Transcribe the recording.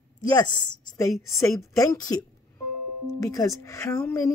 Yes, they say thank you. Because how many